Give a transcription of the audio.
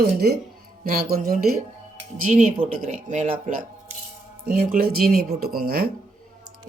வந்து நான் கொஞ்சோண்டு ஜீனியை போட்டுக்கிறேன் மேலாப்பில். நீங்களுக்குள்ளே ஜீனியை போட்டுக்கோங்க.